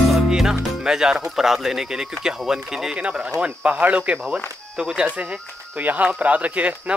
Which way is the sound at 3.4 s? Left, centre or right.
Right.